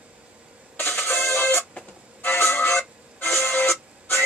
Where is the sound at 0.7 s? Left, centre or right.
Left.